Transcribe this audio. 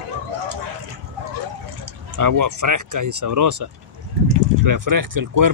Agua fresca y sabrosa. Refresca el cuerpo.